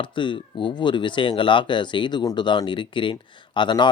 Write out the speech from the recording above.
பார்த்து ஒவ்வொரு விஷயங்களாக செய்து கொண்டுதான் இருக்கிறேன். அதனால்.